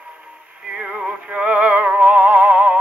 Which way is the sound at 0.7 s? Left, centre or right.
Centre.